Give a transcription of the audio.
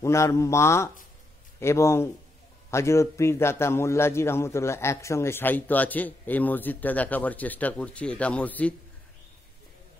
ওনার মা এবং হজরত পীর দাতা মোল্লাজি রহমতুল্লাহ একসঙ্গে শায়িত আছে। এই মসজিদটা দেখাবার চেষ্টা করছি। এটা মসজিদ।